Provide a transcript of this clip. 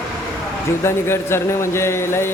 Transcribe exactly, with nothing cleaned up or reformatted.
जीवदानी गड चढणे म्हणजे लय.